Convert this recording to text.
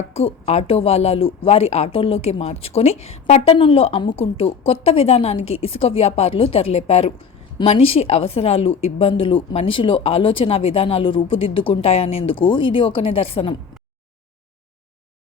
Truck ఆటోవాలాలు వారి ఆటోల్లోకి మార్చుకొని పట్టణంలో అమ్ముకుంటూ కొత్త విధానానికి ఇసుక వ్యాపారులు తెరలేపారు. మనిషి అవసరాలు, ఇబ్బందులు మనిషిలో ఆలోచన విధానాలు రూపుదిద్దుకుంటాయనేందుకు ఇది ఒక నిదర్శనం.